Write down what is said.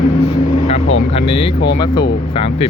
ครับผมคันนี้โคมัสุ30